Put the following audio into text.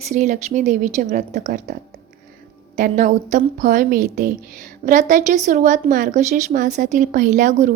श्री लक्ष्मी देवीचे व्रत करतात, त्यांना उत्तम फळ मिळते. व्रताची सुरुवात मार्गशीर्ष मासातील पहिल्या.